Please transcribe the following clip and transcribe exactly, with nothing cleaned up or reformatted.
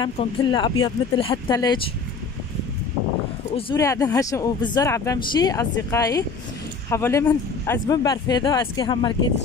قدامكم كلها أبيض مثل هالثلج. وزوري هذا وبالزرعه بمشي أصدقائي حوالي من از من برفيدا از که هم مرکز.